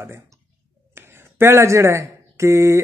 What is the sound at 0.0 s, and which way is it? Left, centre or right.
A man's voice, right.